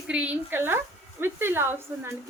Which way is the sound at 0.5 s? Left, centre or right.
Right.